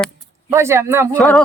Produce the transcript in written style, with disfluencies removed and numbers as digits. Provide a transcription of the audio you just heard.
બસ એમને. શું?